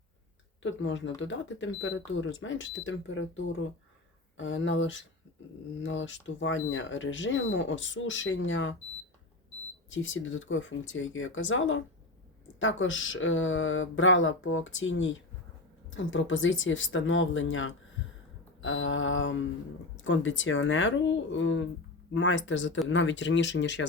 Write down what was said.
Тут можна додати температуру, зменшити температуру, налаштування режиму, осушення, ті всі додаткові функції, які я казала. Також брала по акційній пропозиції встановлення кондиціонеру. Майстер навіть раніше, ніж я.